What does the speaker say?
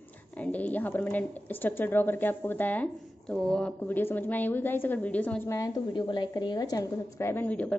And यहाँ पर मैंने स्ट्रक्चर ड्रॉ करके आपको बताया है। तो आपको वीडियो समझ में आई होगी गाइस। अगर वीडियो समझ में आए तो वीडियो को लाइक करिएगा, चैनल को subscribe and video पर।